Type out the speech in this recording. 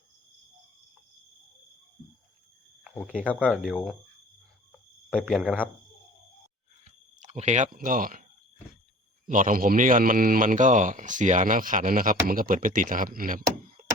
โอเคครับก็เดี๋ยว ไปเปลี่ยนกันครับ โอเคครับก็ หลอดของผมนี่กันมันก็เสียนะขาดแล้วนะครับ มันก็เปิดไปติดนะครับนะครับ